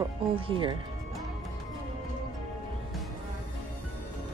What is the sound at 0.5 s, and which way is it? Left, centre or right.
Speech, centre.